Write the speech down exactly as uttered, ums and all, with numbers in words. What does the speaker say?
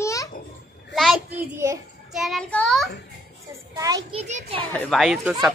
Like कीजिए, channel को subscribe कीजिए, चैनल भाई इसको सब।